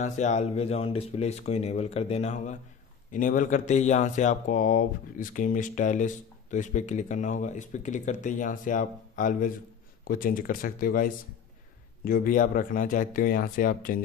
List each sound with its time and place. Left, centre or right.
0.0 s speech: left